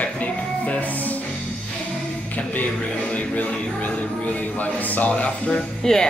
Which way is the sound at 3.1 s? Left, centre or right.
Left.